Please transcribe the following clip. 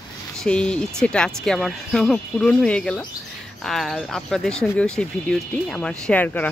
সেই ইচ্ছেটা আজকে আমার পূরণ হয়ে গেল, আর আপনাদের সঙ্গেও সেই ভিডিওটি আমার শেয়ার করা।